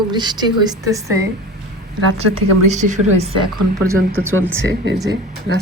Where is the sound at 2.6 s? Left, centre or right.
Right.